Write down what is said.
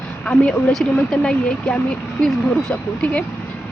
आम्ही एवढे श्रीमंत नाही आहे की आम्ही फीज भरू शकू, ठीक आहे.